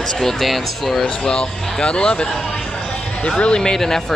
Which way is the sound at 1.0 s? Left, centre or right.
Centre.